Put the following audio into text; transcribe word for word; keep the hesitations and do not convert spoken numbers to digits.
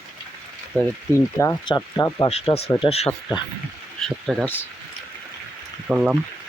তাহলে তিনটা, চারটা, পাঁচটা, ছয়টা, সাতটা, সাতটা গাছ করলাম।